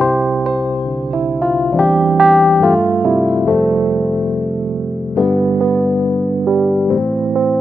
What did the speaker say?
(no speech)